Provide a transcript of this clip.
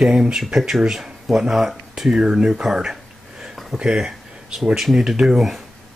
Games, your pictures, whatnot, to your new card. Okay, so what you need to do